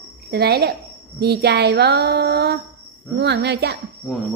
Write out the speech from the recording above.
จะได้แล้ว ดีใจบ่ ง่วงแล้วจ้ะ ง่วง